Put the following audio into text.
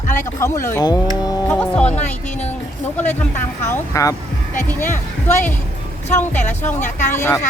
อะไรกับเขาหมดเลย โอ้ เขาก็สอนมาอีกทีนึงหนูก็เลยทำตามเขา ครับ แต่ทีเนี้ยด้วยช่องแต่ละช่องเนี่ยการเลี้ยง ครับ ช้าง